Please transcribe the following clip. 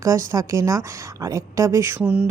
গাছ থাকে না। আর একটা বেশ সুন্দর।